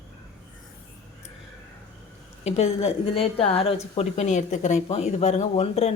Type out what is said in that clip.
இப்போ இதில் ஆற வச்சு பொடி பண்ணி எடுத்துக்கிறேன். இப்போ இது பாருங்கள், 1.5.